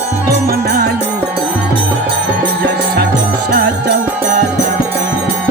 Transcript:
তোমা নায়রি, বিয়ার সাজন সাজাও তাড়াতাড়ি।